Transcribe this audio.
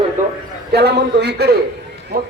करतो, त्याला म्हणतो इकडे. मग.